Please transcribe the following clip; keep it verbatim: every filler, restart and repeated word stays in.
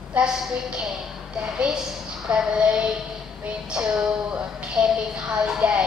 Last weekend, David's family went to a camping holiday.